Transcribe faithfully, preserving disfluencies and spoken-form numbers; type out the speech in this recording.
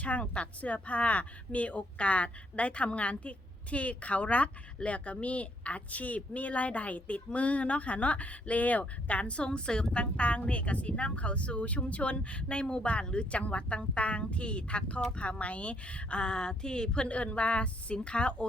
ช่างตัดเสื้อผ้ามีโอกาสได้ทำงานที่ที่เขารัก แล้วก็มีอาชีพมีรายได้ติดมือเนาะค่ะเนาะแล้วการส่งเสริมต่างๆนี่ก็สินำเข้าสู่ชุมชนในหมู่บ้านหรือจังหวัดต่างๆ ที่ถักทอผ้าไหมอ่าที่เพิ่นเอิ้นว่าสินค้าโอ